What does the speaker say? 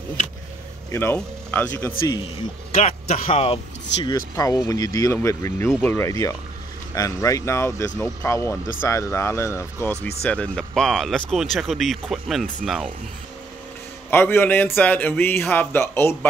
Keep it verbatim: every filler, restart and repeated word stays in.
You know, as you can see, you got to have serious power when you're dealing with renewable right here. And right now, there's no power on this side of the island. And of course, we set in the bar. Let's go and check out the equipment now. All right, we on the inside, and we have the outback.